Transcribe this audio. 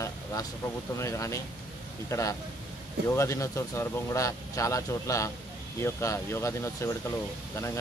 రాష్ట్ర ప్రభుత్వమే కానీ ఇక్కడ యోగా దినోత్సవం సందర్భం కూడా చాలా చోట్ల ఈ యొక్క యోగా దినోత్సవ వేడుకలు ఘనంగా.